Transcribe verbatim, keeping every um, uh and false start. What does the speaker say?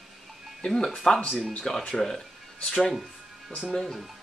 Even McFadzean's got a trait. Strength. That's amazing.